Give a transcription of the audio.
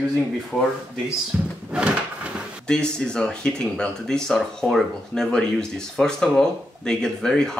Using before this. This is a heating belt. These are horrible. Never use this. First of all, they get very hot.